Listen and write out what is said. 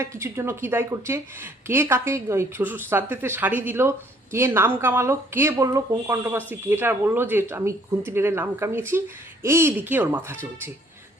কিছুর জন্য কী দায়ী করছে, কে কাকে ওই শ্বশুর শ্রাদ্ধেতে শাড়ি দিল, কে নাম কামালো, কে বললো, কোন কন্ট্রোভার্সি ক্রিয়েটার বললো যে আমি খুন্তি নেড়ে নাম কামিয়েছি, এই দিকে ওর মাথা চলছে।